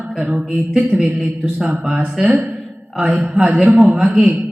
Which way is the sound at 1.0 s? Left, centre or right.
Centre.